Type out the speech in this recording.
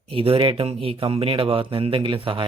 ഇതുവരെയായിട്ടും ഈ കമ്പനിയുടെ ഭാഗത്ത് നിന്ന് എന്തെങ്കിലും സഹായം.